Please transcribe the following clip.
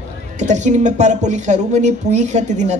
Καταρχήν είμαι πάρα πολύ χαρούμενη που είχα τη δυνατότητα.